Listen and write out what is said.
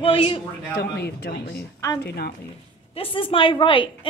Will you? Don't leave, don't leave. Do not leave. This is my right.